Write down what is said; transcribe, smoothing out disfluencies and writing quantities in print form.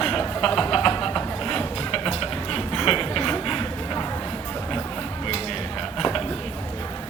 มึงนี่ฮะ